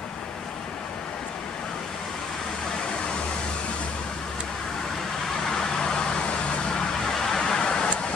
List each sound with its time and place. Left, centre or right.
5.5 s vehicle: centre